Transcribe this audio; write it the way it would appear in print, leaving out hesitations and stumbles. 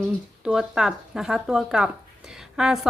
ตัวตัดนะคะ ตัวกลับ 5